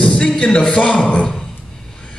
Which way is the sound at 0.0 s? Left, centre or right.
Left.